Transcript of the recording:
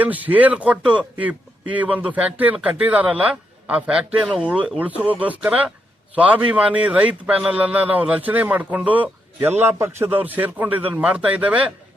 ಏನು ಶೇರ್ ಕೊಟ್ಟು ಈ ಒಂದು ಫ್ಯಾಕ್ಟರಿಯನ್ನು ಕಟ್ಟಿದಾರಲ್ಲ, ಆ ಫ್ಯಾಕ್ಟರಿಯನ್ನು ಉಳಿಸುವಗೋಸ್ಕರ ಸ್ವಾಭಿಮಾನಿ ರೈತ ಪ್ಯಾನಲ್ ಅನ್ನ ನಾವು ರಚನೆ ಮಾಡಿಕೊಂಡು ಎಲ್ಲಾ ಪಕ್ಷದವ್ರು ಸೇರ್ಕೊಂಡು ಇದನ್ನು ಮಾಡ್ತಾ ಇದ್ದೇವೆ.